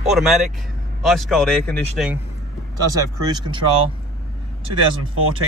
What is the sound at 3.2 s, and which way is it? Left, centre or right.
Speech, centre.